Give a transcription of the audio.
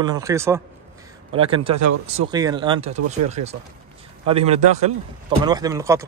انها رخيصة، ولكن تعتبر سوقيا الآن تعتبر شوي رخيصة. هذه من الداخل. طبعا واحدة من نقاط.